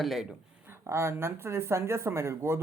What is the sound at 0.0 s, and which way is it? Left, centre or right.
Speech, centre.